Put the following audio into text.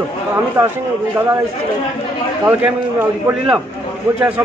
আমি তো আসিনি, দাদারা এসেছিল। কালকে আমি রিপোর্ট নিলাম, বলছে সব।